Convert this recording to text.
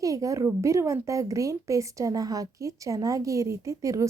ಈಗ ರುಬ್ಬಿರುವಂಥ ಗ್ರೀನ್ ಪೇಸ್ಟನ್ನು ಹಾಕಿ ಚೆನ್ನಾಗಿ ಈ ರೀತಿ ತಿರುಗಿಸ್.